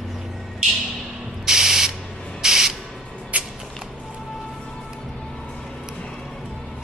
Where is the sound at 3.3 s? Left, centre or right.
Right.